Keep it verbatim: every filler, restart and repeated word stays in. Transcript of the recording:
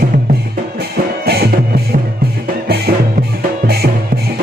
(no speech)